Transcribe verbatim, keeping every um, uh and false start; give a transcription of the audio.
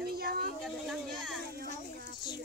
Niya.